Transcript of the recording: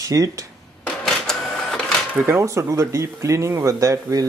Sheet. We can also do the deep cleaning, but that will